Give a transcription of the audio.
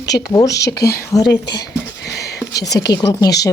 Борщики варити. Зараз який крупніший.